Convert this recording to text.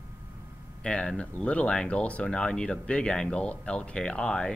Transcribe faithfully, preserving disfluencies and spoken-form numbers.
N, little angle, so now I need a big angle, L K I.